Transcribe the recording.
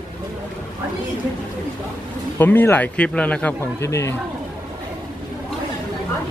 ผมมีหลายคลิปแล้วนะครับของที่นี่